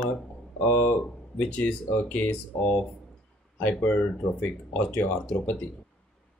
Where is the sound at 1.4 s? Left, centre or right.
Left.